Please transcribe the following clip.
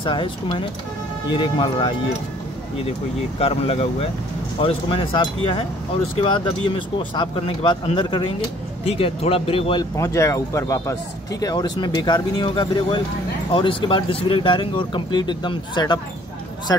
है, इसको मैंने ये रेक मार रहा है, ये देखो ये कार्बन लगा हुआ है और इसको मैंने साफ़ किया है। और उसके बाद अभी हम इसको साफ़ करने के बाद अंदर करेंगे, ठीक है। थोड़ा ब्रेक ऑयल पहुंच जाएगा ऊपर वापस, ठीक है। और इसमें बेकार भी नहीं होगा ब्रेक ऑयल। और इसके बाद डिस्क ब्रेक डालेंगे और कंप्लीट एकदम सेटअप सेट।